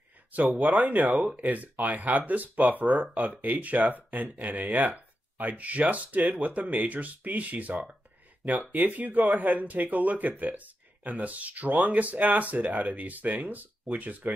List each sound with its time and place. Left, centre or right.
0.6 s speech: right